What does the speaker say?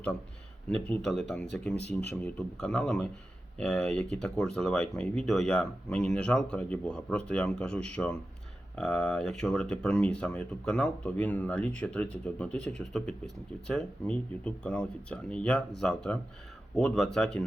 Там не плутали там з якимись іншими YouTube каналами, які також заливають мої відео. Мені не жалко, ради Бога. Просто я вам кажу, що якщо говорити про мій саме YouTube канал, то він налічує 31 100 підписників. Це мій YouTube канал офіціальний. Я завтра о 20.